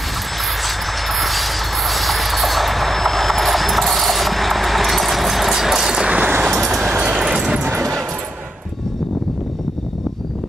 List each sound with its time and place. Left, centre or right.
0.6 s vehicle: centre
6.0 s vehicle: right
6.5 s vehicle: centre
7.0 s vehicle: right